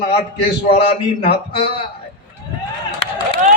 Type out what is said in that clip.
8 કેસવાળાની ના થાય.